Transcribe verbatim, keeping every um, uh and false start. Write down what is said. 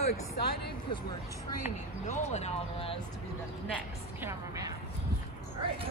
Excited because we're training Nolan Alvarez to be the next cameraman. All right.